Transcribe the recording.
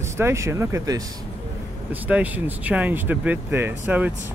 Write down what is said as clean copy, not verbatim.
The station, look at this. The station's changed a bit there. So it's